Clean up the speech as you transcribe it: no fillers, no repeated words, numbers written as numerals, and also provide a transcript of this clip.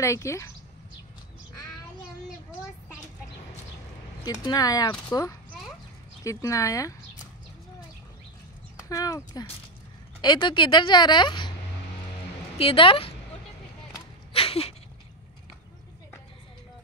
पढ़ाई की? आज हमने बहुत सारी पढ़ाई। कितना आया आपको? कितना आया? हाँ, ओके. ए, तो किधर जा रहा है? किधर?